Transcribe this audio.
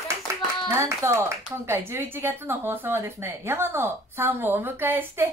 なんと今回11月の放送はですね、山野さんをお迎えして。